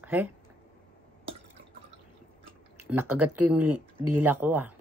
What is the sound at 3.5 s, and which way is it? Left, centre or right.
Speech, centre.